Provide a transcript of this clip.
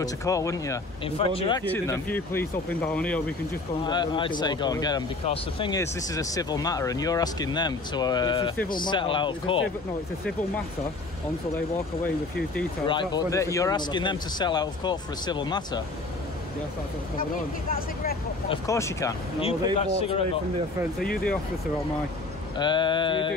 To court, wouldn't you? In fact, you're acting them. There's a few police up and down here. We can just go and get them. I'd say go and get them, because the thing is, this is a civil matter, and you're asking them to settle out of court. No, it's a civil matter until they walk away and refuse details. Right, but you're asking them to settle out of court for a civil matter. Yes, that's what's going on. Can we pick that cigarette up? Of course you can. No, you pick that cigarette from the offence. Are you the officer or am I?